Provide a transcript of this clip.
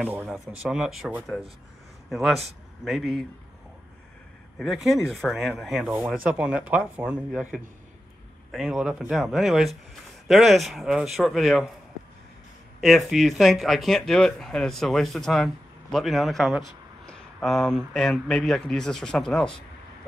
Or nothing, so I'm not sure what that is. Unless maybe I can use it for a handle when it's up on that platform. Maybe I could angle it up and down. But anyways, there it is, a short video. If you think I can't do it and it's a waste of time, let me know in the comments. And maybe I could use this for something else.